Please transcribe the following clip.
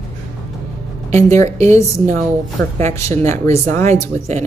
And there is no perfection that resides within